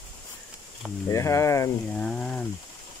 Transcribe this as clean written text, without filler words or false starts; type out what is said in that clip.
Ayan. Ayan.